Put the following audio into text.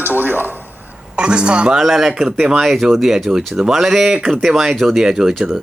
ചോദ്യമാണ്. വളരെ കൃത്യമായ ചോദ്യമാണ് ചോദിച്ചത്. വളരെ കൃത്യമായ ചോദ്യമാണ് ചോദിച്ചത്.